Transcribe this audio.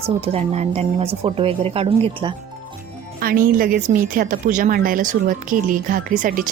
होतं त्यांना आणि त्यांनी माझा फोटो वगैरे काढून घेतला. आणि लगेच मी इथे आता पूजा मांडायला सुरुवात केली. घागरीसाठी.